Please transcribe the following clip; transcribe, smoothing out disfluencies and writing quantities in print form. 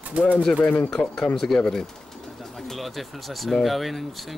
What happens if hen and cock come together then? That don't make a lot of difference. They soon go in and soon